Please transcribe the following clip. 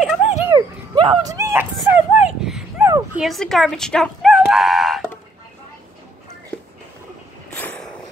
I'm in here. No, it's me outside. Wait. No, here's the garbage dump. No! Ah!